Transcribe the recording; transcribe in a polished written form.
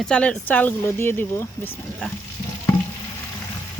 চালগুলো দিয়ে দিব। বিসমিল্লাহ।